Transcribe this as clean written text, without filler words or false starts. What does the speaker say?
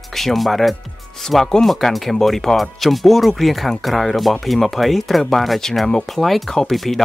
ខ្ញុំបាទរិទ្ធស្វាគមន៍មកកាន់ Cambo Report។ ចំពោះរូបរាងខាងក្រៅរបស់ P20 ត្រូវបានរចនាមកប្លែកខុសពី P